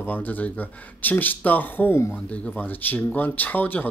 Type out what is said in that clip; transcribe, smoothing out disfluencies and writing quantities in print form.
房子，这个青石大 home 的一个房子，景观超级好。